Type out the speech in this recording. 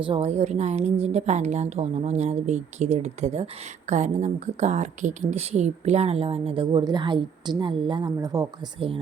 Sorry, ഒരു 9 ഇഞ്ചിന്റെ പാനിലാണെന്ന് തോന്നുന്നു ഞാനത് ബേക്ക് ചെയ്തെടുത്തത്. കാരണം നമുക്ക് കാർ കേക്കിന്റെ ഷേപ്പിലാണല്ലോ വന്നത്, കൂടുതൽ ഹൈറ്റിനല്ല നമ്മൾ ഫോക്കസ് ചെയ്യണത്.